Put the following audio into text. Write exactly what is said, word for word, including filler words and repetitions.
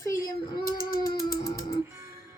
Film. Hmm.